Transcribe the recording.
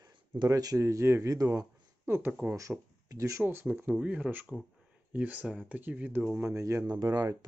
До речі, є відео, ну, такого, що підійшов, смикнув іграшку і все. Такі відео в мене є, набирають.